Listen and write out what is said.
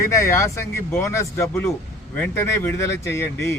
యాసంగి బోనస్ డబ్బులు వెంటనే విడుదల చేయండి.